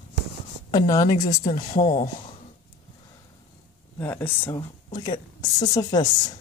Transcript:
A non-existent hole. That is so... Look at Sisyphus.